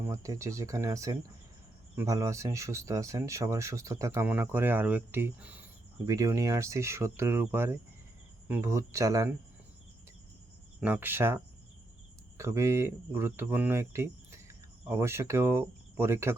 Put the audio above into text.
মতে যে যেখানে আছেন ভালো আছেন, সুস্থ আছেন, সবার সুস্থতা কামনা করে আরও একটি ভিডিও নিয়ে আসছি। শত্রুর উপরে ভূত চালান নকশা খুবই গুরুত্বপূর্ণ একটি, অবশ্য কেউ পরীক্ষা।